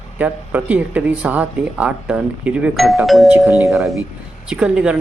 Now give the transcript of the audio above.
त्यात प्रति हेक्टरी 6 ते 8 टन हिरवे खत टाकून चिखलणी करावी. चिखलणी.